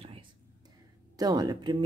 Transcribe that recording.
Então, olha,